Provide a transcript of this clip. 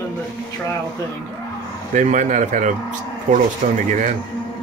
The trial thing. They might not have had a portal stone to get in.